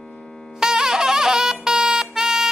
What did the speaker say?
(no speech)